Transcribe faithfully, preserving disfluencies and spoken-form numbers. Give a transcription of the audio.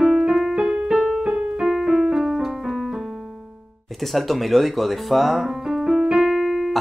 Este salto melódico de fa a